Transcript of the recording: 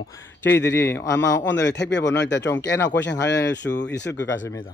저희들이 아마 오늘 택배 보낼 때 좀 꽤나 고생할 수 있을 것 같습니다.